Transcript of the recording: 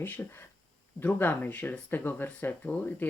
Druga myśl z tego wersetu.